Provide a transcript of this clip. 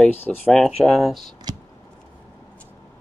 Face of the franchise.